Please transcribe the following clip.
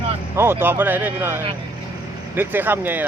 เอ้า ตอบบ่ได้เด้พี่น้อง ดึกใส่คำใหญ่